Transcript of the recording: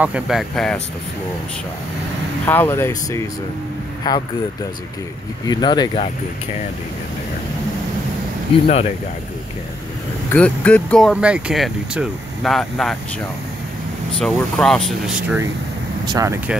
Walking back past the floral shop. Holiday season, how good does it get? You know they got good candy in there. You know they got good candy in there. Good gourmet candy too, not junk. So we're crossing the street trying to catch.